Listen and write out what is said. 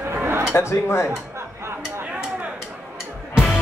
En zing mei.